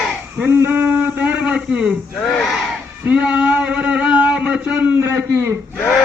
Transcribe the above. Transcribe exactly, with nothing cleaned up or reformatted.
हिंदू धर्म की, सियावर रामचंद्र की.